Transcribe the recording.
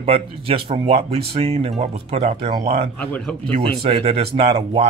But just from what we've seen and what was put out there online, I would hope you would say that it's not a